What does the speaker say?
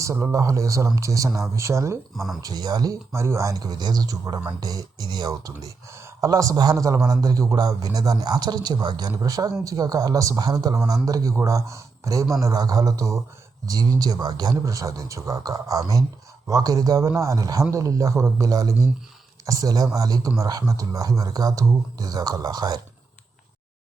సల్లల్లాహు అలైహి వసల్లం చేసిన విషయాల్ని మనం చేయాలి మరియు ఆయనకు విధేయత చూపడం అంటే ఇది అవుతుంది. అల్లాహ్ సుబ్హానహు తఆలా మనందరికీ కూడా వినదాన్ని ఆచరించే భాగ్యాన్ని ప్రసాదించుగాక. అల్లాహ్ సుబ్హానహు తఆలా మనందరికీ కూడా ప్రేమ అనురాగాలతో జీవించే భాగ్యాన్ని ప్రసాదించుగాక. ఆమీన్. వాఖిరు దావానా అనిల్ హమ్దులిల్లాహి రబ్బిల్ ఆలమీన్. అస్సలాము అలైకుం వరహ్మతుల్లాహి వబరకాతుహు. జజాకల్లాహ్ ఖైర్.